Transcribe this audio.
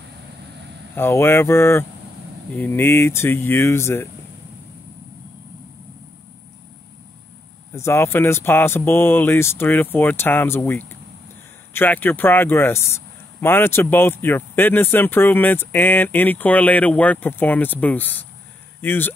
However, you need to use it as often as possible, at least 3 to 4 times a week. Track your progress. Monitor both your fitness improvements and any correlated work performance boosts. Use